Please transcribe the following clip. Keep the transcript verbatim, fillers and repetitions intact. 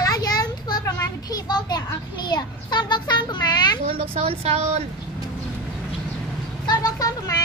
ឡូវយើងធ្វើប្រមាណវិធីបូកទាំងអស់គ្នាសូន្យបូកសូន្យប្រមាណ សូន្យបូកសូន្យ សូន្យ សូន្យបូកសូន្យប្រមាណ។